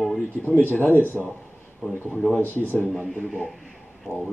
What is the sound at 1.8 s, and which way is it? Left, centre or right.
Speech, centre.